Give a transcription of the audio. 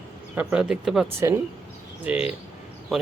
আপনারা দেখতে পাচ্ছেন যে।